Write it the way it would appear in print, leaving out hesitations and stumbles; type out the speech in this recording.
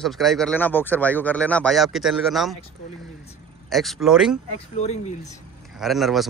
Subscribe कर लेना, boxer भाई को कर लेना। भाई आपके चैनल का नाम? Exploring wheels. Exploring wheels. अरे नर्वस।